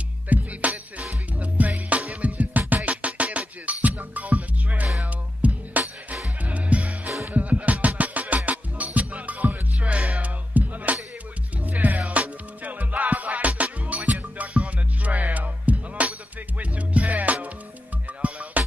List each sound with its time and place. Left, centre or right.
0.3 s music: right